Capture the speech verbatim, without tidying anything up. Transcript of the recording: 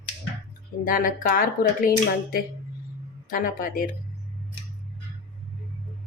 ಇಂದಾನ car ಪೂರ clean ಮಂತೆ ಕನಪಾದೇರು.